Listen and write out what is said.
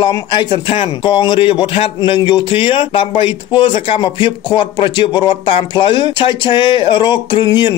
ំឯកសណ្ឋានកងរាជអាវុធហត្ថនិងយោធា ដើម្បីធ្វើសកម្មភាពឃាត់ប្រជាពលរដ្ឋតាមផ្លូវ ឆែកឆេររកគ្រឿងញៀន។